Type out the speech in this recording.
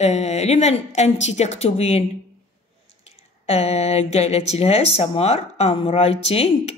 لمن أنت تكتبين؟ قالت لها سمر: I'm writing.